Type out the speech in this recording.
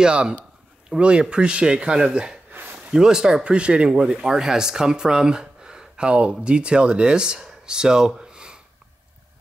Really appreciate kind of, you really start appreciating where the art has come from, how detailed it is. So.